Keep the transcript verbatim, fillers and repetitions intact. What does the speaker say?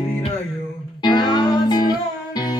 रह्यो।